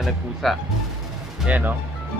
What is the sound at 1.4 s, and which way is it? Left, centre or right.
Speech, right.